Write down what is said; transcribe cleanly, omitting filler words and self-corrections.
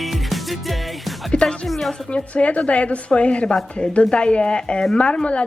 Pytaliście mnie ostatnio, co ja dodaję do swojej herbaty. Dodaję marmoladę.